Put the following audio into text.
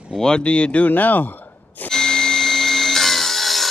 What do you do now?